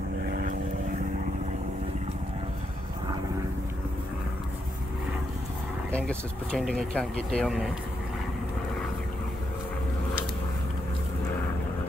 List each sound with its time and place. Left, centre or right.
0.3 s vehicle: right
5.9 s speech: centre